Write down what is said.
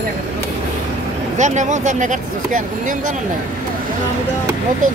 যেমনে মন তেমনে কাটতেছিস কেন? কোন নিয়ম জানার নাই? নতুন।